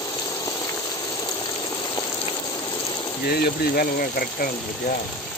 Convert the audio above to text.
எப்படி வேலை கரெக்டாக வந்து பார்த்தியா?